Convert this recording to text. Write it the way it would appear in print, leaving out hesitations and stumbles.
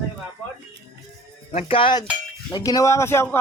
May ginawa kasi ako.